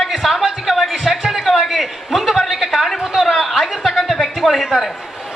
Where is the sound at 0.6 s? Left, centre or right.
Centre.